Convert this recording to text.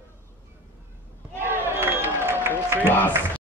Was?